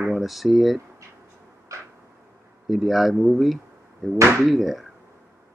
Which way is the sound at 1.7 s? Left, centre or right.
Right.